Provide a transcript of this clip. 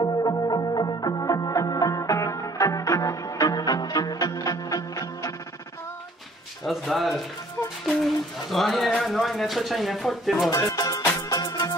Nazdar. To ani ne, no ani netoč, ani nefoť, ty vole.